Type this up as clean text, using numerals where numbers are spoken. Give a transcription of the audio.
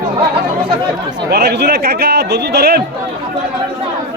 বড় কিছু না কাকা, ধৈর্য ধরেন।